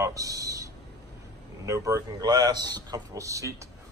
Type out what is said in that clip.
No broken glass, comfortable seat.